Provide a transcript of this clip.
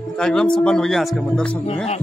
कार्यक्रम संपन्न हो गया आज का, मतलब समझो।